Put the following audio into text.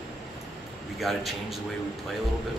We got to change the way we play a little bit.